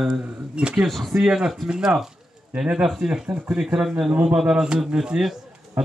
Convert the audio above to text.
Nekkin cexṣiyan ar tmennaɣ, yeɛni, ad aɣ-tili ḥtta nekkni kra n lmubadara zund nutni.